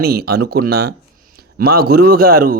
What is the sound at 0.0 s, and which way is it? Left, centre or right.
A man's voice, right.